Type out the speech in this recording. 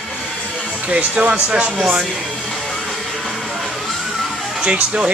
Okay, still on session one. Jake's still